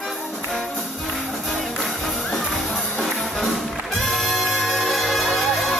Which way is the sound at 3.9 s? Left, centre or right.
Centre.